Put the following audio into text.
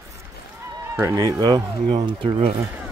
Pretty neat though. I'm going through.